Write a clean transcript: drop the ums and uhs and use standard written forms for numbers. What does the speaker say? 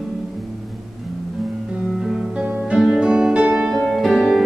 (no speech)